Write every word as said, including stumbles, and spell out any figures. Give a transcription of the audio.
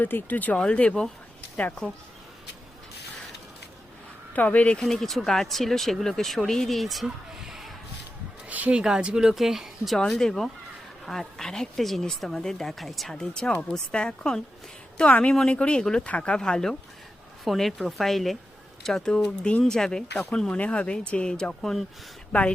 একটু জল দেব। দেখো, টবের এখানে কিছু গাছ ছিল, সেগুলোকে সরিয়ে দিয়েছি, সেই গাছগুলোকে জল দেব। আর আর একটা জিনিস তোমাদের দেখাই, ছাদের যা অবস্থা এখন, তো আমি মনে করি এগুলো থাকা ভালো ফোনের প্রোফাইলে। যত দিন যাবে তখন মনে হবে যে যখন বাড়ি।